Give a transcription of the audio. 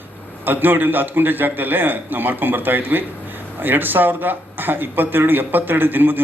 17ರಿಂದ 10 ಗುಂಟೆ ಜಾಗದಲ್ಲೇ ನಾವು ಮಾಡ್ಕೊಂಡು ಬರ್ತಾ ಇದ್ವಿ. 2022 72 ಜನ್ಮದಿನ.